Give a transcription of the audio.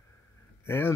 And